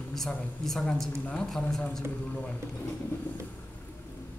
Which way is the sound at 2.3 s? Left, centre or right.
Centre.